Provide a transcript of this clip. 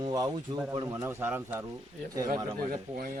હું આવું છું, પણ મને સારામાં સારું છે મારા માટે.